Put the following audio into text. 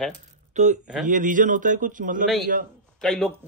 तो ये रीजन होता है कुछ, मतलब नहीं, कई लोग।